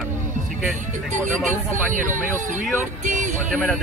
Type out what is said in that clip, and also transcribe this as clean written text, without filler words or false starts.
Así que encontramos algún compañero medio subido con el tema de la